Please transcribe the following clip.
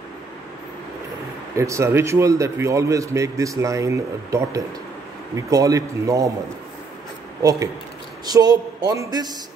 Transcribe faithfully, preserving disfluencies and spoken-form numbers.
It's a ritual that we always make this line dotted. We call it normal. Okay, so on this